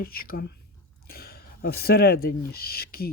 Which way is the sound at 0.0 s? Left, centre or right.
Left.